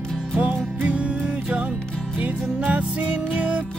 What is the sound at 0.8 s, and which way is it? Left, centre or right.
Music, right.